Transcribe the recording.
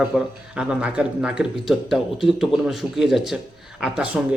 পর আপনার নাকের ভিতরটা অতিরিক্ত পরিমাণে শুকিয়ে যাচ্ছে, আর তার সঙ্গে।